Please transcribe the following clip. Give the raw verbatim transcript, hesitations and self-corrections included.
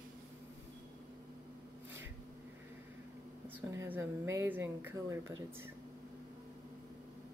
This one has amazing color, but it's